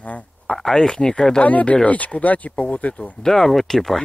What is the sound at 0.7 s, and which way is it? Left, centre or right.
Speech, centre.